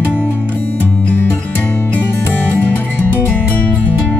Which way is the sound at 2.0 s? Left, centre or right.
Left.